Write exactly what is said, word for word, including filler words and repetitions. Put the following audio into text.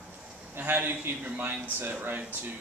And how do you keep your mindset right to